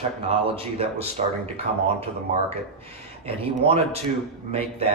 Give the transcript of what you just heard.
Technology that was starting to come onto the market, and he wanted to make that.